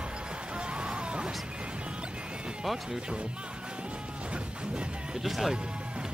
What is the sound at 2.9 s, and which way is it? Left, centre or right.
Speech, right.